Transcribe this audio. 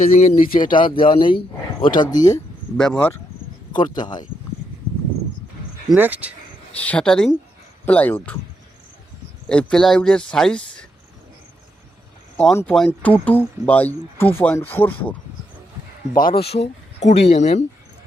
প্যাকেজিংয়ের নিচে এটা দেওয়া নেই, ওটা দিয়ে ব্যবহার করতে হয়। Next, shuttering plywood. এই প্লাইউডের size 1.22 by 2.44, 1220 mm।